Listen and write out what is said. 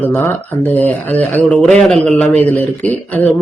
தான். அதோட உரையாடல்கள் எல்லாமே இதுல இருக்கு. அது.